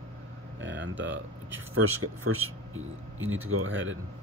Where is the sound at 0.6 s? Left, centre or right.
Right.